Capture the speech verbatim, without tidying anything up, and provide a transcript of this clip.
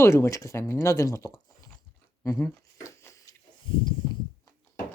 Рюмочки самі, на один глоток. Угу.